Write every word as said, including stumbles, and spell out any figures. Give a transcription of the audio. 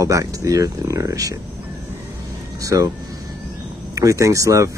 Back to the earth and nourish it. So we thanks love.